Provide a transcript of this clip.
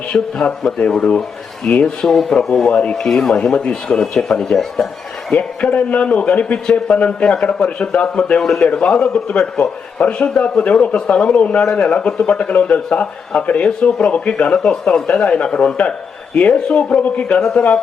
పరిశుద్ధాత్మ దేవుడు యేసు ప్రభు వారికి మహిమ తీసుకొని వచ్చే పని చేస్తాడు. ఎక్కడన్నా నువ్వు కనిపించే పని అంటే అక్కడ పరిశుద్ధాత్మ దేవుడు లేడు. బాగా గుర్తుపెట్టుకో. పరిశుద్ధాత్మ దేవుడు ఒక స్థలంలో ఉన్నాడని ఎలా గుర్తుపట్టగలవు తెలుసా? అక్కడ యేసు ప్రభుకి ఘనత వస్తూ ఉంటుంది, ఆయన అక్కడ ఉంటాడు. యేసు ప్రభుకి ఘనత.